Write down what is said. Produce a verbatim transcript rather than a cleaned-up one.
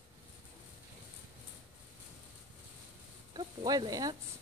Good boy, Lance.